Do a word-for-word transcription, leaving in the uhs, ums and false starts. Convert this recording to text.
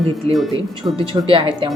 घेतले होते. छोटे छोटे आहेत त्यामुळे.